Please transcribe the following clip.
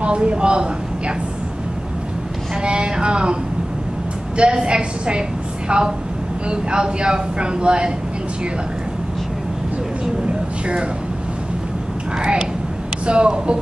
All the above. All of them, yes. And then, does exercise help move LDL from blood into your liver? True. True. All right. So.